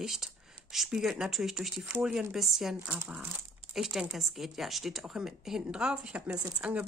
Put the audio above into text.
Licht. Spiegelt natürlich durch die Folie ein bisschen, aber ich denke, es geht. Ja, steht auch hinten drauf. Ich habe mir das jetzt angewöhnt.